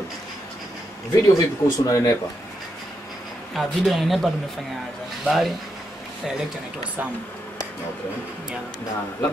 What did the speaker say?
Video vipi kuhusu Nanenepa? Na video ya Nenepa tumefanya Zanzibar, director anaitwa Sam. Okay. Yeah. Na.